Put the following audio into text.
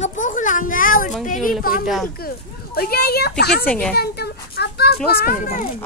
போகலாங்க, ஒரு பெரிய பாம்பு இருக்கு. ஐயோ, டிக்கெட்ஸ் எங்க? அப்பா க்ளோஸ் பண்ணிருக்காங்க.